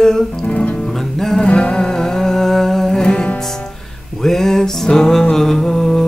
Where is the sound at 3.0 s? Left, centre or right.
Left.